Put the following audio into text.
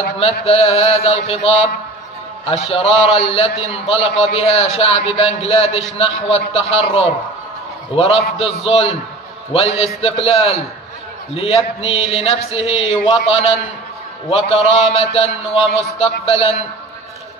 مثل هذا الخطاب الشرارة التي انطلق بها شعب بنغلاديش نحو التحرر ورفض الظلم والاستقلال، ليبني لنفسه وطنا وكرامة ومستقبلا.